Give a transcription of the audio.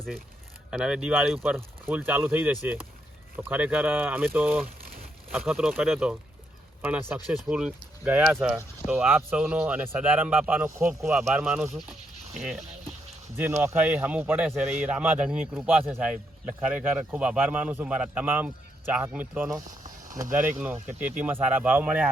છે અને હવે દિવાળી ઉપર ફૂલ ચાલુ થઈ જશે. તો ખરેખર અમે તો અખતરો કર્યો હતો પણ સક્સેસફુલ ગયા છે. તો આપ સૌનો અને સદારામ બાપાનો ખૂબ ખૂબ આભાર માનું છું કે જે નોખા એ હમું પડે છે એ રામાધણીની કૃપા છે સાહેબ. એટલે ખરેખર ખૂબ આભાર માનું છું મારા તમામ ચાહક મિત્રોનો અને દરેકનો કે ટેટીમાં સારા ભાવ મળ્યા.